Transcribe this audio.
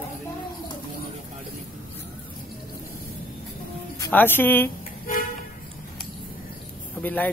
आशी अभी लाइट।